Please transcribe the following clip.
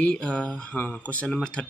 हाँ, question number 30।